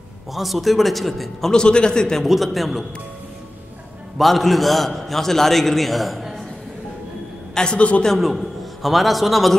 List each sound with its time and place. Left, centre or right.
0.3 s a man's voice: centre
1.5 s a man's voice: centre
2.2 s a man's voice: centre
4.2 s a man's voice: centre
7.5 s a man's voice: centre
8.2 s a man's voice: centre